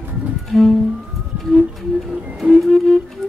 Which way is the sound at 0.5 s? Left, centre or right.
Centre.